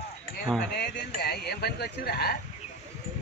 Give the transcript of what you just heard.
ఏం పనికి వచ్చిందా?